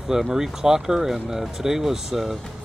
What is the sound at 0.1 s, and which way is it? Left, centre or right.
Speech, centre.